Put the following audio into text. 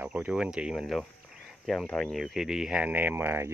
Cô chú anh chị mình luôn, chứ không thôi nhiều khi đi hai anh em mà.